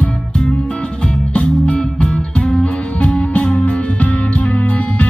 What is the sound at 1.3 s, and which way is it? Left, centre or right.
Music, left.